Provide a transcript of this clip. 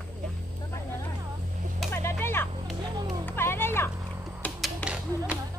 Phải đây à? Phải đây à?